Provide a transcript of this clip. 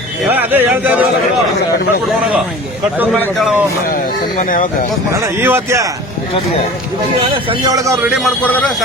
ಅದೇ ಹೇಳ್ತಾ ಇದ್ದೀವಲ್ಲ ಬಿಡು. ಕಟ್ಬಿಡು. ಕಟ್ಟೋದ್ ಮೇಲೆ ಕೇಳೋ. ಸನ್ಮಾನ ಯಾವಾಗ? ಅಣ್ಣ, ಇವತ್ತೇ ಸಂಜೆ ಒಳಗೆ ಅವ್ರು ರೆಡಿ ಮಾಡ್ಕೊಡಿದ್ರೆ.